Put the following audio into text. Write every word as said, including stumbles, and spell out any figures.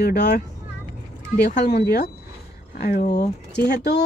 ৰোডৰ দেওশাল মন্দিৰত। আৰু যিহেতু।